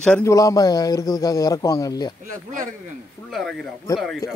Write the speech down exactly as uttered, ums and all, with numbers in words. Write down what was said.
சரிஞ்சு விழாமல் இருக்கிறதுக்காக இறக்குவாங்க இல்லையா? இல்லை, ஃபுல்லாக இறக்கிருக்காங்க. ஃபுல்லாக இறக்கிறா, ஃபுல்லாக இறக்கிட்டா.